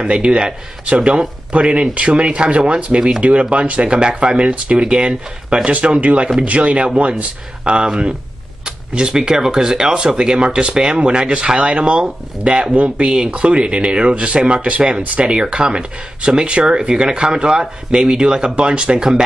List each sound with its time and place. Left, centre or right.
0.0 s speech: right
5.7 s speech: right
13.1 s speech: right